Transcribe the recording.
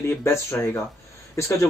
लिए बेस्ट रहेगा। इसका जो